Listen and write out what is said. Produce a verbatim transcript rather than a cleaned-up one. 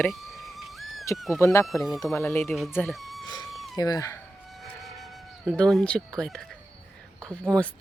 अरे, चिक्कू पण दाखवले नाही तुम्हाला, लई दिवस झालं. हे बघा, दोन चिक्कू आहेत, खूप मस्त.